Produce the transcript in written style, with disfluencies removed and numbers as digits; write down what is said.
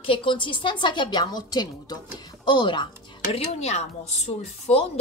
Che consistenza che abbiamo ottenuto. Ora riuniamo sul fondo.